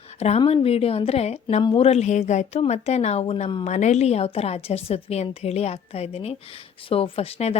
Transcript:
Raman video ಅಂದರೆ ನಮ್ಮೂರಲ್ಲಿ ಹೇಗಾಯಿತು ಮತ್ತು ನಾವು ನಮ್ಮ ಮನೇಲಿ ಯಾವ ಥರ ಆಚರಿಸಿದ್ವಿ ಅಂತ ಹೇಳಿ ಹಾಕ್ತಾಯಿದ್ದೀನಿ. ಸೊ ಫಸ್ಟ್ನೇದಾಗಿ.